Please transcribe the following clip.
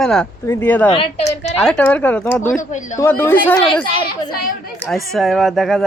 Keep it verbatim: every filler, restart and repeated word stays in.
না, তুমি দিয়ে দাও। আরেকটা বের করো। আরেকটা বের করো। তোমার দুই তোমার দুই ছয়। আচ্ছা, এবার দেখা যাক।